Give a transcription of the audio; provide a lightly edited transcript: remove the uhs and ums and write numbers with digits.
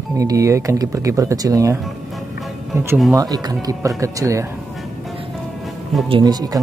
Ini dia ikan kiper-kiper kecilnya. Ini cuma ikan kiper kecil ya. Untuk jenis ikan